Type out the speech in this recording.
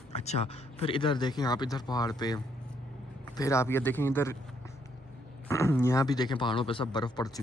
अच्छा, फिर इधर देखें आप, इधर पहाड़ पे, फिर आप ये देखें इधर, यहाँ भी देखें पहाड़ों पे सब बर्फ़ पड़ चुकी।